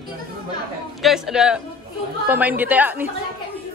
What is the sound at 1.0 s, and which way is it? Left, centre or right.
A man's voice, centre.